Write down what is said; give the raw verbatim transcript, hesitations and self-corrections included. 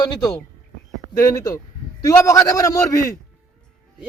নি তো, দেখে নি তো, তুই অবকাতে পরে মরবি।